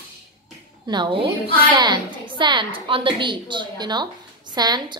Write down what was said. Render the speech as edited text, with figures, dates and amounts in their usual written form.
No, sand. Sand on the beach, you know? Sand.